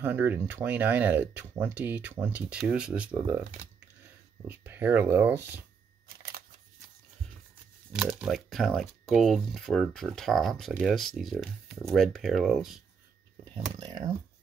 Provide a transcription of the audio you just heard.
129 out of 2022. So this is those parallels. That like kind of like gold for Topps, I guess. These are red parallels. Put him there.